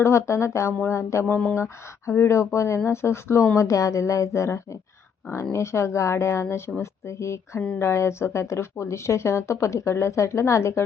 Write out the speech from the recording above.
होता ना त्यामुळं, आणि त्यामुळं मग हा व्हिडिओ पण आहे ना असं स्लोमध्ये आलेला आहे जरासे. आणि अशा गाड्या आणि असे मस्त ही खंडाळ्याचं काहीतरी पोलीस स्टेशन होतं पलीकडल्या साईडला आणि अलीकडल्या.